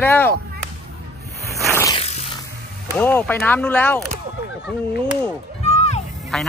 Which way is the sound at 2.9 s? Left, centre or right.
Centre.